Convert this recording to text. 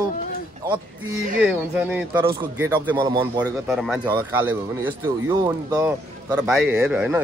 अति के हुन्छ नि। तर उसको गेटअप चाहिँ मलाई मन परेको, तर मान्छे हल्का काले भयो भने यस्तो यो हो नि त। तर भाइ हेर होइन।